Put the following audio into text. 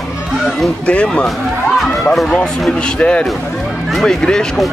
Um tema para o nosso ministério, uma igreja com